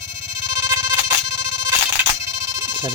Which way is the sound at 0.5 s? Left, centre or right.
Centre.